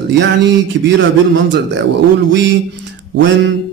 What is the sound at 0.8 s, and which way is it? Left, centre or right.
Speech, right.